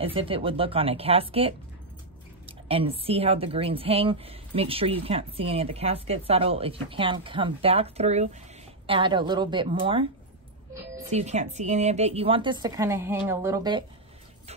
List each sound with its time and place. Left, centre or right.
0.0 s a woman's voice: centre
11.1 s a woman's voice: right